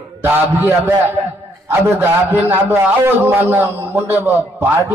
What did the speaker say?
धाप गई। अबे धापिन अबे आओ मन मुंडे पार्टी।